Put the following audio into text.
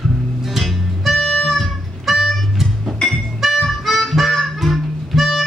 (no speech)